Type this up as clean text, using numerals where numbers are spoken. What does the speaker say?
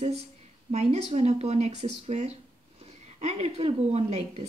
Is minus 1 upon x square, and it will go on like this.